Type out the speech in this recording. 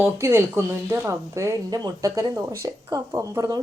നോക്കി നിൽക്കുന്നു. എന്റെ റബ്ബേ, എന്റെ മുട്ടക്കറിയും ദോശയൊക്കെ അപ്പം അമ്പുറത്തോട്.